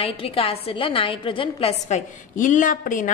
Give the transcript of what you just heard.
Nitric ஆசிட்ல nitrogen +5 இல்லை அப்படின்னா.